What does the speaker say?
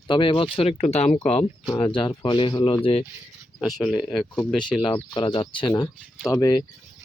তবে এবছর একটু দাম কম, যার ফলে হলো যে আসলে খুব বেশি লাভ করা যাচ্ছে না। তবে।